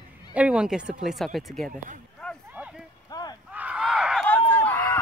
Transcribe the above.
Everyone gets to play soccer together.